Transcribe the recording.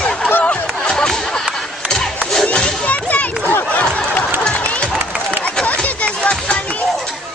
I told you this was funny.